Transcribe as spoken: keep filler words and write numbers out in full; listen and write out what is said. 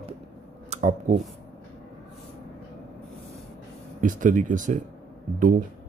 आपको इस तरीके से दो।